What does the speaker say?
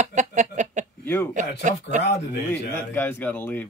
You got a tough crowd today, Johnny. That guy's got to leave.